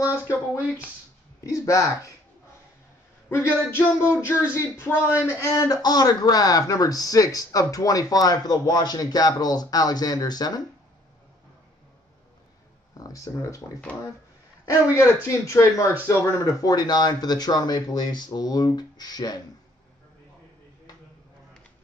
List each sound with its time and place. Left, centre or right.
0.0 s speech: right
1.4 s speech: left
3.7 s speech: left
12.9 s speech: left
14.9 s speech: left